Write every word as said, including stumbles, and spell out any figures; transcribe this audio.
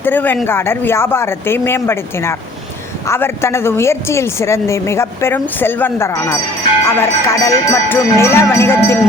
திருவெண்காடர் வியாபாரத்தை மேம்படுத்தினார். அவர் தனது முயற்சியில் சிறந்து மிக பெரும் செல்வந்தரானார். அவர் கடல் மற்றும் நில வணிகத்தின்.